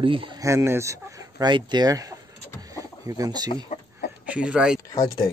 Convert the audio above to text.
Hen is right there. You can see she's right.